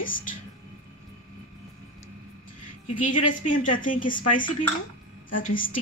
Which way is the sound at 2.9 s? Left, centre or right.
Left.